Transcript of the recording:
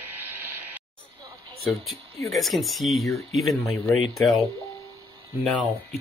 So you guys can see here, even my Ratel now, it